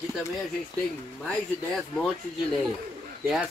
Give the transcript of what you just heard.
Aqui também a gente tem mais de 10 montes de lenha. Tem